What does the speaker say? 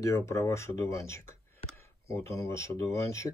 Видео про ваш одуванчик. Вот он, ваш одуванчик.